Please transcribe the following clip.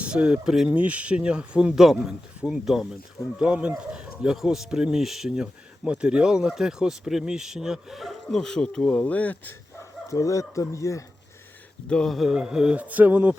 Приміщення, фундамент для хозприміщення. Матеріал на те хозприміщення. Ну що, туалет там є. Да, це воно.